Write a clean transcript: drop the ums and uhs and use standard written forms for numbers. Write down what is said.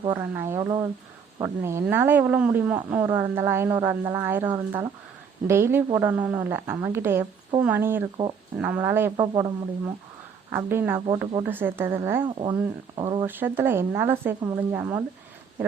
போடுறேன். நான் எவ்வளோ போடணும், என்னால் எவ்வளோ முடியுமோ, 100 இருந்தாலும் 500 இருந்தாலும் 1000 இருந்தாலும் டெய்லி போடணும்னு இல்லை. நம்மக்கிட்ட எப்போ மணி இருக்கோ, நம்மளால் எப்போ போட முடியுமோ அப்படின்னு நான் போட்டு போட்டு சேர்த்ததில் ஒரு வருஷத்தில் என்னால் சேர்க்க முடிஞ்ச அமௌண்ட்.